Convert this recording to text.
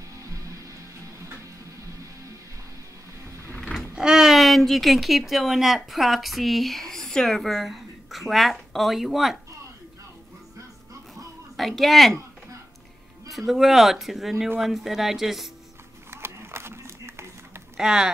And you can keep doing that proxy server crap all you want. Again, to the world, to the new ones that I just